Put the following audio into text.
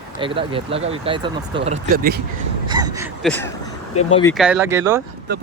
एकदा घेतला का विकायचा नसतं परत कधी. ते ते मग विकायला गेलो तर.